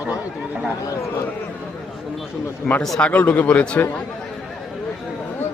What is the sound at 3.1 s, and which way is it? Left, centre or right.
Speech, left.